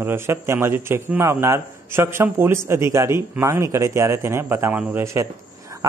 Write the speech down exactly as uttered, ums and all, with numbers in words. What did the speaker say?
રહેશે, તેમજ ચેકિંગમાં આવનાર સક્ષમ પોલીસ અધિકારી માંગણી કરે ત્યારે તેને બતાવવાનું રહેશે.